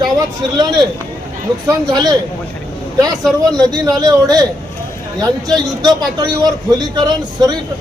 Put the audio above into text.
गावात शिरल्याने नुकसान झाले, त्या सर्व नदी, नाले, ओढे यांचे युद्ध पातळीवर खोलीकरण.